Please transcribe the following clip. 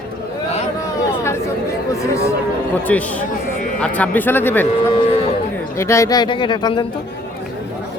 25। আর 26 হলে দিবেন? এটাকে এটা টান দেন তো।